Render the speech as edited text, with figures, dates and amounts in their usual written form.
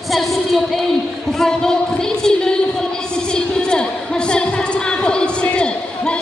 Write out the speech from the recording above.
Zij zit hier op 1, gevolgd door Quinty Leunen van SCC Putten. Maar zij gaat een aanval inzetten. Wij